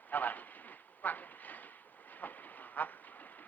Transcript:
நான் வரேன். வாங்க.